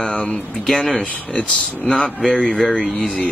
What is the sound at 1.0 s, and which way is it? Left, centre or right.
Speech, left.